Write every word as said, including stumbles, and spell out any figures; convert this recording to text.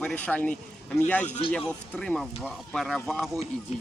Вирішальний м'яч, дієво втримав перевагу і.